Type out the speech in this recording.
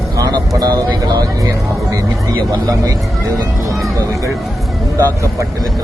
காணப்படாதவைகளாகிய அவருடைய நித்திய வல்லமை, தேவத்துவம் என்பவைகள் உண்டாக்கப்பட்டிருக்கிற.